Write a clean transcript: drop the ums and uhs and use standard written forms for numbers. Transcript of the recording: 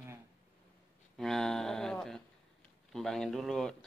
Nah, itu. Kembangin dulu.